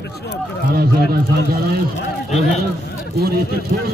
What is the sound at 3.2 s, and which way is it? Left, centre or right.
Speech, right.